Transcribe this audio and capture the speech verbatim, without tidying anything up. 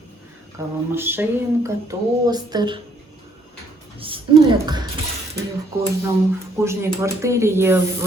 Кавомашинка, тостер. Ну, як і в кожному, в кожній квартирі є.